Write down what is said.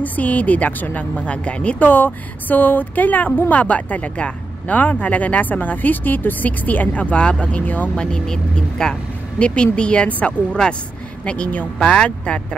Deduction ng mga ganito. So, kailangan bumaba talaga, no? Talaga nasa mga 50 to 60 and above ang inyong mani-net income. Depende yan sa oras ng inyong pagtatrabaho.